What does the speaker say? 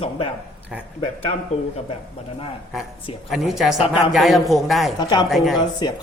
สองแบบ ฮะ แบบก้ามปูกับแบบ banana ฮะ เสียบเข้าไป อันนี้จะสามารถย้ายลำโพงได้ ถ้าก้ามปู ได้ง่าย ก็เสียบ